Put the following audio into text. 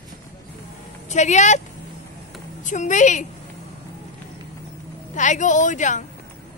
Chariot, Chumbi, Tiger Ojang.